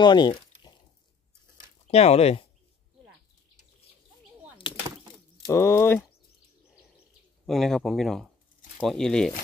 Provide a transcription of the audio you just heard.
หน่อนี่ ยาวเลย โอ้ย เบิ่งนะครับผมพี่น้อง กองอีเหล่